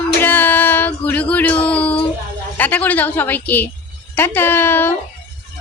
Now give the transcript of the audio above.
আমরা গুরু গুরু টাটা করে দাও সবাইকে, টাটা।